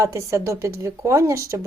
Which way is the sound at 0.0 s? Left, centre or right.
Right.